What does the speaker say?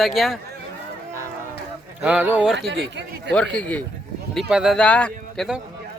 ક્યાં? હા, જો ઓળખી ગઈ, ઓળખી ગઈ. દીપા દાદા કે તો.